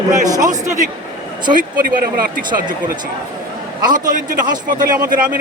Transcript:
প্রায় সহস্রাধিক শহীদ পরিবারে আমরা আর্থিক সাহায্য করেছি। আহতদের জন্য হাসপাতালে আমাদের।